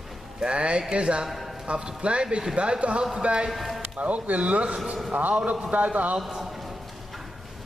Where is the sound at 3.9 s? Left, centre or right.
Right.